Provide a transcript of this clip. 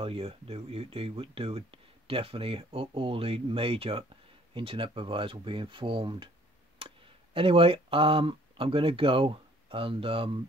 You. They would definitely, all the major internet providers will be informed. Anyway, I'm going to go and.